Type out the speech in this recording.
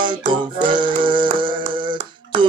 Confess. To